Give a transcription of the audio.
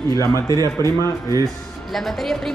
¿Y la materia prima es? La materia prima.